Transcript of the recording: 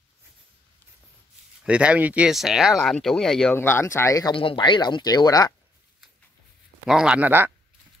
Thì theo như chia sẻ là anh chủ nhà vườn là anh xài cái 007 là ông chịu rồi đó, ngon lành rồi đó.